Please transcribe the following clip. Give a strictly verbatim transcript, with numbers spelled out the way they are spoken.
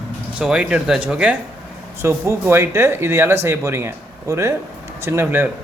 So white எடுத்தாச்சு. Okay, so பூக்கு white, இது இலை செய்ய போகிறீங்க, ஒரு சின்ன ஃப்ளேவர்.